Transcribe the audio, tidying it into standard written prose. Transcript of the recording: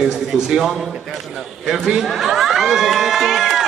Institución, en fin, varios objetos.